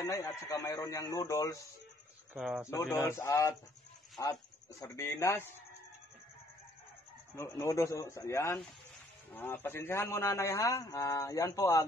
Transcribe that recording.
At saka mayroon niyang noodles. Noodles at sardinas. Noodles, oh, yan. Pasensyahan mo, nanay, ha. Yan po.